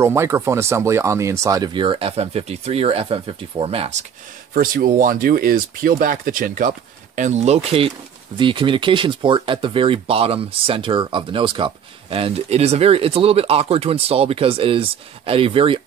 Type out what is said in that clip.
Microphone assembly on the inside of your FM53 or FM54 mask. First, you will want to do is peel back the chin cup and locate the communications port at the very bottom center of the nose cup. And it's a little bit awkward to install because it is at a very